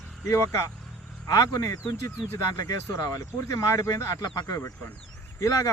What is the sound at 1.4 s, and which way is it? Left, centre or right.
Speech, left.